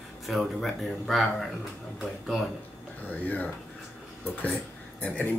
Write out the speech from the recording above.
Film director in Broward right now. That boy doing it. Yeah. Okay. And any